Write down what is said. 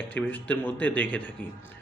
অ্যাক্টিভিস্টদের মধ্যে দেখে থাকি।